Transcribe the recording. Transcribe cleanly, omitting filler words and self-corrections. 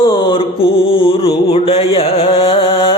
கூருடைய.